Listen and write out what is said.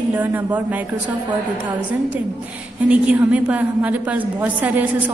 Learn about Microsoft Word 2010। यानी कि हमारे पास बहुत सारे ऐसे।